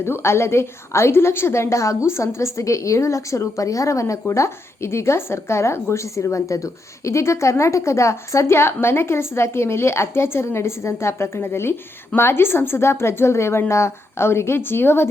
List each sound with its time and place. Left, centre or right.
0.0 s a woman's voice: left